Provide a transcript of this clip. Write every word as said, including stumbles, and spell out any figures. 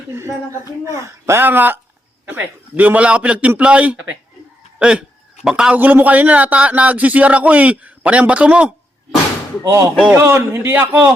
Timpla ng kape mo. Kaya nga, Kape. di mo wala ka pinagtimpla eh. Kape. Eh, bangkagulo mo kanina, nata, nagsisiyar ako eh. Panay ang bato mo. Oh, Oh. yun, hindi ako.